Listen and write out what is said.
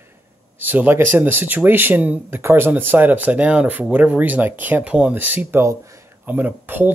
So like I said, in the situation, the car's on its side upside down, or for whatever reason I can't pull on the seatbelt, I'm going to pull